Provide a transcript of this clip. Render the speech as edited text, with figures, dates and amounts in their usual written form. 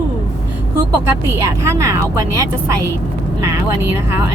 คือปกติอะถ้าหนาวกว่านี้จะใส่หนากว่านี้นะคะ